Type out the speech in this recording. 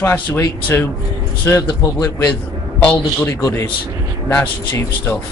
Twice a week to serve the public with all the goody goodies, nice and cheap stuff.